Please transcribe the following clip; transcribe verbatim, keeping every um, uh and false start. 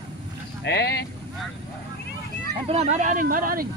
Eh. Ito na, bada aning, bada aning.